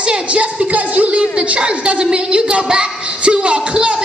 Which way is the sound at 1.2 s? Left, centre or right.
Right.